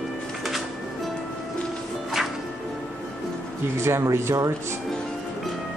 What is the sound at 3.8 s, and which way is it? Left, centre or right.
Speech, right.